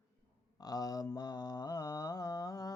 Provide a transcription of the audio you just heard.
আমার।